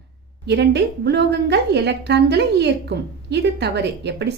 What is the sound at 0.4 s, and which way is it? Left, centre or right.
A woman's voice, right.